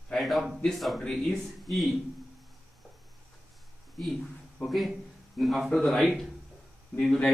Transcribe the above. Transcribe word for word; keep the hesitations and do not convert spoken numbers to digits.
Right of this subtree is E. E. Okay. Then after the right, we will write.